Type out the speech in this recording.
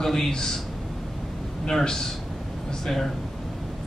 Congolese nurse was there.